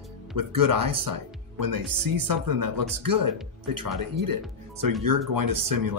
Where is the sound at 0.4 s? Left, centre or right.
Right.